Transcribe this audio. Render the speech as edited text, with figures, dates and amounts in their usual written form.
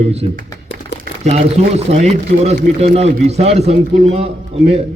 છે. 460 ચોરસ મીટરના વિશાળ સંકુલમાં અમે.